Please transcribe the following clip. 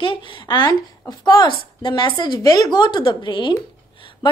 Okay, and of course the message will go to the brain, but